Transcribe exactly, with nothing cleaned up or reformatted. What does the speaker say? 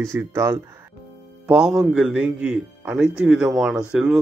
தரிசித்தால் பாவங்கள் நீங்கி அனைத்து விதமான செல்வ.